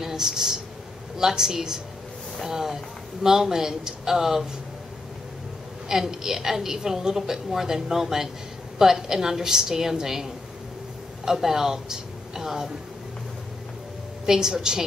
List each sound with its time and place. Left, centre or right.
0.0 s a woman's voice: centre
5.9 s a woman's voice: centre
14.2 s a woman's voice: centre